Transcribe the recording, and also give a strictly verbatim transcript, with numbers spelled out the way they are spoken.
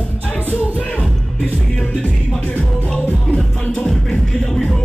Hey, so this here the team I take over. In the front of the Bentley, we roll.